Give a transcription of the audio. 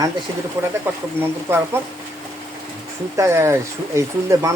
সিঁদুর ফোঁটাতে কটকট মন্ত্র করার পর সুতা এই চুল দিয়ে।